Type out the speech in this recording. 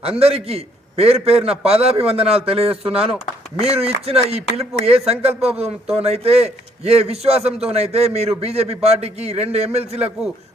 అందరికీ పేరు పేరున పాదాభివందనాలు తెలియజేస్తున్నాను. మీరు ఇచ్చిన ఈ పిలుపు ఏ సంకల్పంతోనైతే, ఏ విశ్వాసంతోనైతే మీరు బీజేపీ పార్టీకి 2 ఎమ్మెల్సీలకు